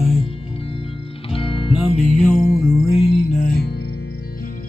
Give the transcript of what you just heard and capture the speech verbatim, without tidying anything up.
Love me on a rainy night.